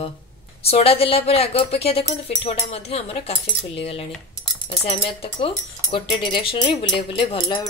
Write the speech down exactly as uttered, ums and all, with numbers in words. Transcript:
Soda ଦେଲା ପରେ ଆଗ ଅପେକ୍ଷା ଦେଖନ୍ତୁ ପିଠଉଟା ମଧ୍ୟ ଆମର କାଫି ଫୁଲିଗଲାଣି। ବାସ୍, ଆମେ ତାକୁ ଗୋଟେ ଡିରେକ୍ସନରେ ବୁଲେଇ ବୁଲେଇ ଭଲ।